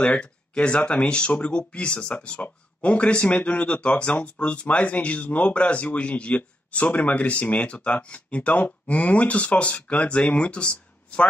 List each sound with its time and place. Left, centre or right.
0.0 s speech: left